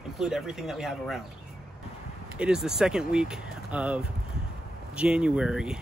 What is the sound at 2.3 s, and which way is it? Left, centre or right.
Speech, centre.